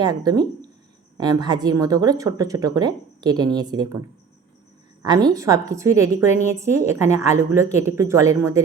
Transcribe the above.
একদমই ভাজির মতো করে ছোট্ট ছোট করে কেটে নিয়েছি। দেখুন, আমি সব কিছুই রেডি করে নিয়েছি। এখানে আলুগুলো কেটে একটু জলের মধ্যে।